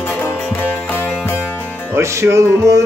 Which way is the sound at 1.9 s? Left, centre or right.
Right.